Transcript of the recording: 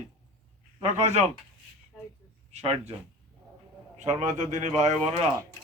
তোরা কয়জন? 60 জন। সম্মানিত দিনী ভাই বোনেরা,